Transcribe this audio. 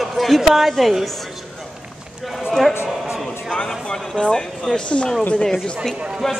You buy these. Well, there's some more over there. Just be.